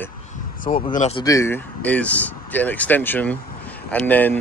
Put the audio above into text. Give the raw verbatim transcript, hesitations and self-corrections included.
So what we're gonna have to do is get an extension and then